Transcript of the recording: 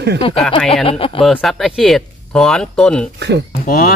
ก็ให้อันเบิกทรัพย์อาชีพถอนต้น ขอ